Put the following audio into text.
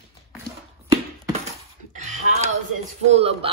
House is full of